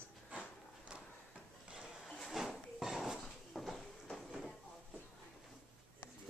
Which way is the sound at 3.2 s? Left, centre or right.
Centre.